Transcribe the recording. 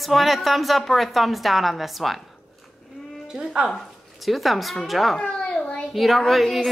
One a thumbs up or a thumbs down on this one? Two, oh. Two thumbs from Joe. I don't really like You don't really, you